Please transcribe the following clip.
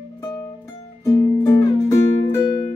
(no speech)